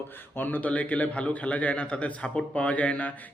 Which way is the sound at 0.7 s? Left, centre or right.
Left.